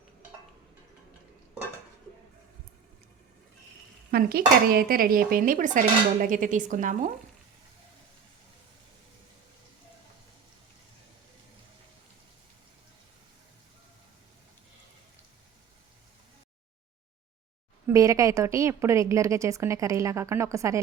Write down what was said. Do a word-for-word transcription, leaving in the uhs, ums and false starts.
మనకి కర్రీ అయితే రెడీ అయిపోయింది. ఇప్పుడు సర్వింగ్ బౌల్లోకి అయితే తీసుకుందాము. బీరకాయతోటి ఎప్పుడు రెగ్యులర్గా చేసుకునే కర్రీలా కాకుండా ఒకసారి.